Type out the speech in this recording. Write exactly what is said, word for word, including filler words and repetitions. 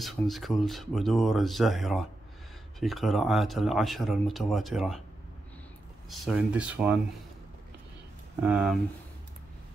This one's called Budur al-Zahira fi Qira'at al-Ashr al-Mutawatira. So in this one, um,